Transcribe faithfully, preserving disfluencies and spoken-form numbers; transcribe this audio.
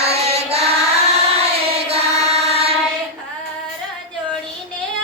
ગાય ગાય. કર જોડીને.